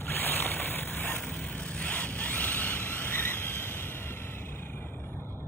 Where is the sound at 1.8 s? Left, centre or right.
Left.